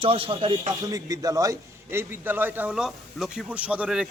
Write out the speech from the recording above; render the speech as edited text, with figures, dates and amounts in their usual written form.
চর সরকারি প্রাথমিক বিদ্যালয়। এই বিদ্যালয়টা হলো লক্ষ্মীপুর সদরের।